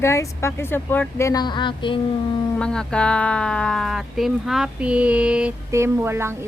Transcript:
Guys, paki-support din ang aking mga ka Team Happy, Team Walang.